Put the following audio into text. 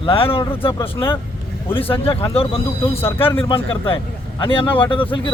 Law and ऑर्डरचा प्रश्न पोलिसांच्या खांद्यावर बंदूक ठेवून सरकार निर्माण करताय आणि यांना वाटत असेल की.